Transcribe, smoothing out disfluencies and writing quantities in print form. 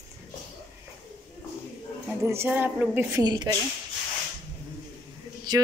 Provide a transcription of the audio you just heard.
दिल चाह रहा है आप लोग भी फील करें। जो।